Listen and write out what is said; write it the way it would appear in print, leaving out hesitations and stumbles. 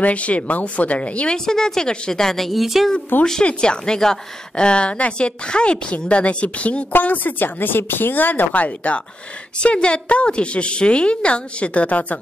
们是蒙福的人，因为现在这个时代呢，已经不是讲那些太平的那些平，光是讲那些平安的话语的。现在到底是谁能是得到拯？